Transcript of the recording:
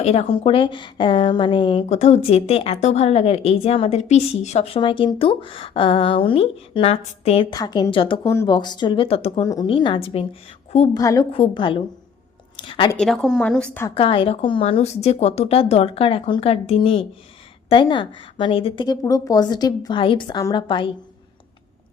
এরকম করে মানে কোথাও যেতে এত ভালো লাগে। আর এই যে আমাদের পিসি সবসময় কিন্তু উনি নাচতে থাকেন, যতক্ষণ বক্স চলবে ততক্ষণ উনি নাচবেন। খুব ভালো, খুব ভালো। আর এরকম মানুষ থাকা, এরকম মানুষ যে কতটা দরকার এখনকার দিনে, তাই না? মানে এদের থেকে পুরো পজিটিভ ভাইবস আমরা পাই।